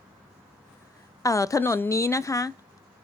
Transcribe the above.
ถนนนี้นะคะ